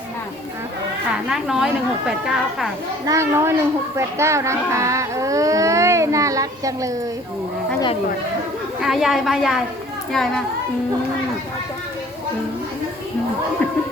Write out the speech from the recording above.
ค่ะนาคน้อย1689ค่ะ นางน้อย1689นะคะ เอ้ย น่ารักจังเลยให้ยายก่อน อ่ะยายมายายยายมา